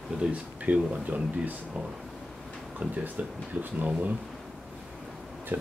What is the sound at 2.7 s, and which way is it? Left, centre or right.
Speech, right.